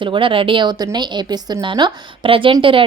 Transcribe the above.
కూడా రెడీ అవుతున్నాయి, వేపిస్తున్నాను. ప్రజెంట్.